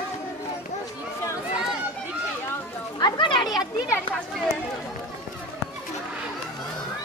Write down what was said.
అదిగో డాడీ, అది daddy first.